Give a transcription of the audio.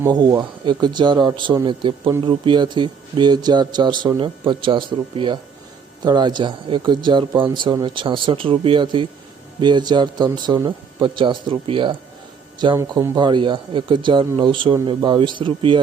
મહુવા 1853 રૂપિયાથી 2450 રૂપિયા. તળાજા 1566 રૂપિયાથી 2350 રૂપિયા. જામખંભાળિયા 1922 રૂપિયા.